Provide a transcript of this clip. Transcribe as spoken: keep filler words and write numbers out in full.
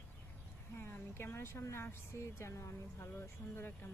হ্যাঁ, আমি ক্যামেরার সামনে আসছি যেন আমি ভালো সুন্দর একটা।